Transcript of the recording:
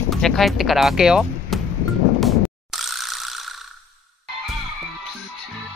じゃあ帰ってから開けよう。